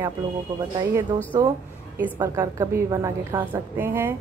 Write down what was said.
आप लोगों को बताई है दोस्तों। इस प्रकार कभी भी बना के खा सकते हैं।